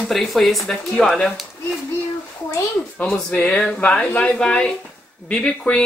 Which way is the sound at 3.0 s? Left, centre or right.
Centre.